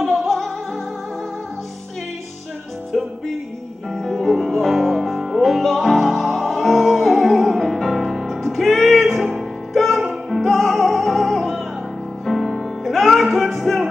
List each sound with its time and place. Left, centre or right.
0.0 s music: centre
3.9 s music: centre